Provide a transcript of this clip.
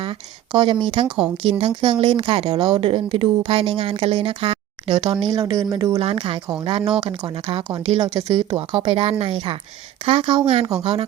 ก็จะมีทั้งของกินทั้งเครื่องเล่นค่ะ เดี๋ยวเราเดินไปดูภายในงานกันเลยนะคะ เดี๋ยวตอนนี้เราเดินมาดูร้านขายของด้านนอกกันก่อนนะคะ ก่อนที่เราจะซื้อตั๋วเข้าไปด้านในค่ะ ค่าเข้างานของเขานะ